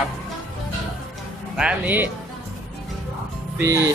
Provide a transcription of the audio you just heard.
ร้านนี้ ฟรี